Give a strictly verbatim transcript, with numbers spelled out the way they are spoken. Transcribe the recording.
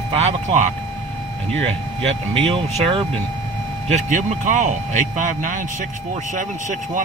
Five o'clock, and you got the meal served, and just give them a call, eight five nine, six four seven, six one.